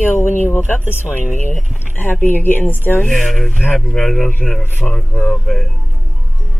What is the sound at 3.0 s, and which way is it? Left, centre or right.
Speech, centre.